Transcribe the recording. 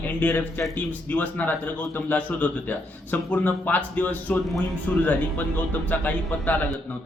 एनडीआरएफच्या teams दिवस ना रात्र गौतमला शोधत होत्या. संपूर्ण 5 दिवस शोध मोहीम सुरू झाली, पण गौतमचा काही पत्ता लागत नव्हता.